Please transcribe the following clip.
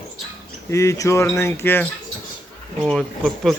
І чорненьке. От.